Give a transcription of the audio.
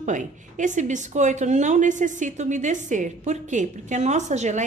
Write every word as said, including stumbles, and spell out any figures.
Esse biscoito não necessita umedecer. Por quê? Porque a nossa geleia